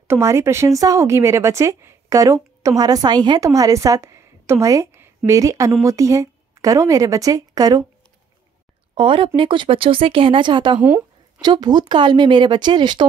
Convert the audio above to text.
तुम्हारी प्रशंसा होगी मेरे बच्चे, करो, तुम्हारा साईं है तुम्हारे साथ, तुम्हें मेरी अनुमति है, करो मेरे बच्चे, करो। और अपने कुछ बच्चों से कहना चाहता हूँ जो भूतकाल में मेरे बच्चे रिश्तों।